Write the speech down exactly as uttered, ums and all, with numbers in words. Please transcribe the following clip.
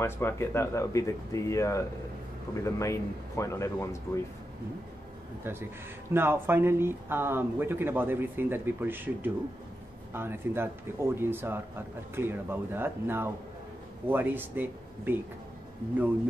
Ice bucket, that, that would be the, the uh, probably the main point on everyone's brief. Mm-hmm. Fantastic. Now, finally, um, we're talking about everything that people should do, and I think that the audience are, are, are clear about that. Now, what is the big no-no?